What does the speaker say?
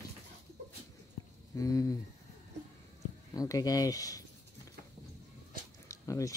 Okay guys, I will.